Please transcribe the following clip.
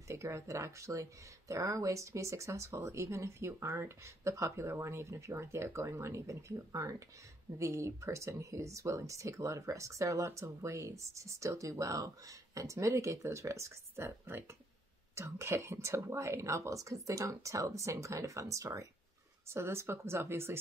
Figure out that actually there are ways to be successful, even if you aren't the popular one, even if you aren't the outgoing one, even if you aren't the person who's willing to take a lot of risks. There are lots of ways to still do well and to mitigate those risks that like don't get into YA novels because they don't tell the same kind of fun story. So this book was obviously